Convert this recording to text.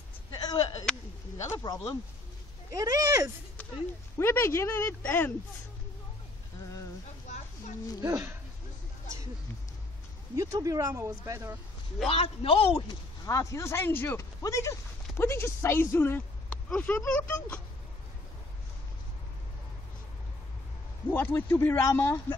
Is that a problem? It is! We begin and it ends. Tobirama was better. What? No, he's not. He's a Senju. What did you say, Zune? I said nothing. What with Tobirama?